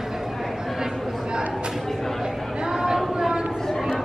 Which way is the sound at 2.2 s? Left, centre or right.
Centre.